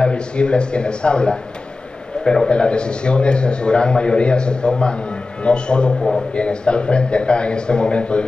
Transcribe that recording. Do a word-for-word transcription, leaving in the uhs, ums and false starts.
Visible es quienes habla, pero que las decisiones en su gran mayoría se toman no solo por quien está al frente acá en este momento.